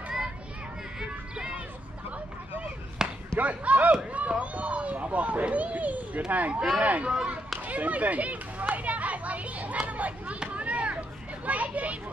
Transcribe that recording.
Good. Go. Good hang, good hang. Same thing. Right at my face, and then I'm like,